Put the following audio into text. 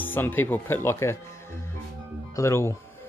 Some people put like a little